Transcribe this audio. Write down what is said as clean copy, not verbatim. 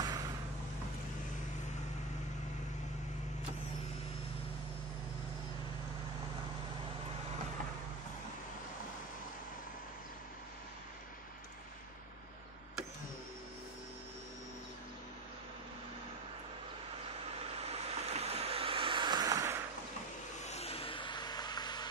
(no speech)